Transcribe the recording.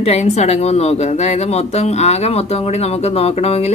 Times അടങ്ങുമെന്ന് നോക്കുക. അതായത് ആകെ മൊത്തം കൂടി നമുക്ക് നോക്കണമെങ്കിൽ.